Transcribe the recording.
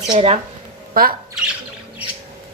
തരാം. അപ്പം.